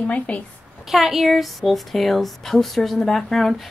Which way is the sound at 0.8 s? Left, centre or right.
Centre.